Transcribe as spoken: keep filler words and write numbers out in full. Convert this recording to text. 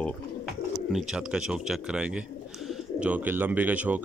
अपनी छत का शौक चेक कराएंगे, जो कि लंबे का शौक।